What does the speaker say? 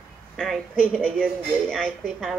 IP ដែលយើងនិយាយ IP ថា។